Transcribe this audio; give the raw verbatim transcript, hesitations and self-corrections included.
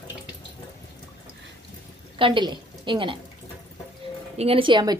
കണ്ടില്ലേ, ഇങ്ങനെ ഇങ്ങനെ ചെയ്യാൻ പറ്റും.